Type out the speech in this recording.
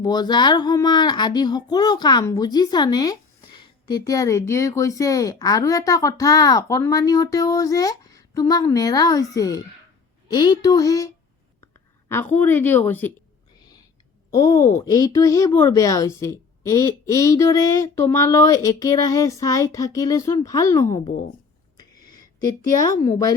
বজাৰ সমাৰ আদি সকলো কাম, বুজিছানে? তেতিয়া ৰেডিঅ'ই কৈছে, আৰু এটা কথা, অকণমানিহঁতেও যে তোমাক নেৰা হৈছে, এইটোহে। আকৌ ৰেডিঅ' কৈছে, অ' এইটোহে বৰ বেয়া হৈছে। এইদৰে তোমালৈ একেৰাহে চাই থাকিলেচোন ভাল নহ'ব। তেতিয়া মোবাইল।